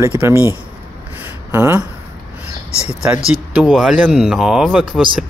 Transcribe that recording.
Olha aqui pra mim. Hã? Você tá de toalha nova que você